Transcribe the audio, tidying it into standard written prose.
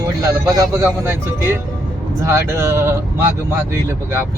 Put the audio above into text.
वडिलाला बघा बघा म्हणायचं, ते झाड माग माग येईल बघा. आपल्या.